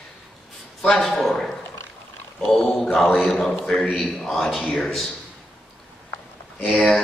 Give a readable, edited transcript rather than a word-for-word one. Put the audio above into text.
Flash forward. Oh golly, about 30 odd years. And